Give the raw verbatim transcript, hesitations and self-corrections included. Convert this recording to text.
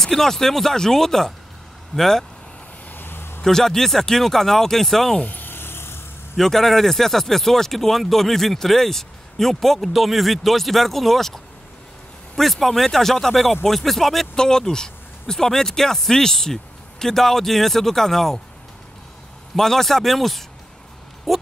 Que nós temos ajuda, né? Que eu já disse aqui no canal quem são. E eu quero agradecer essas pessoas que do ano de dois mil e vinte e três e um pouco de dois mil e vinte e dois estiveram conosco. Principalmente a J B Galpões, principalmente todos. Principalmente quem assiste, que dá audiência do canal. Mas nós sabemos o